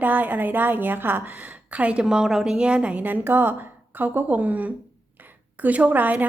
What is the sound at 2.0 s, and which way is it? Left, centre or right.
A woman's voice, centre.